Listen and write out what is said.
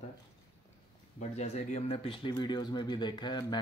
but जैसे कि हमने पिछली वीडियोस में भी देखा है,